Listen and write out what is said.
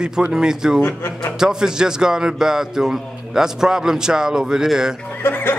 Putting me through. Tuff has just gone to the bathroom. That's Problem Child over there.